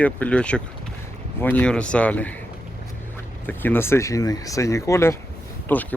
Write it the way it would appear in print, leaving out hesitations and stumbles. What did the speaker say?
Опельочок в універсалі. Такий насичений синій колір. Трошки.